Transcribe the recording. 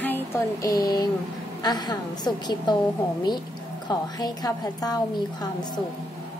ให้ตนเอง อหังสุขิโตโหมิ ขอให้ข้าพเจ้ามีความสุข